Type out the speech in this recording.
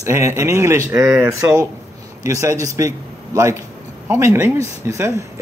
In English, so you said you speak like how many languages you said?